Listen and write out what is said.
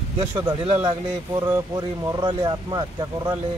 देशोधडीला लागले, पोरं पोरी मरू राहिले, आत्महत्या करू राहिले.